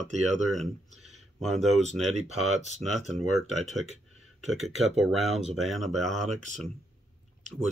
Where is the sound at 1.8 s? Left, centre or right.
Right.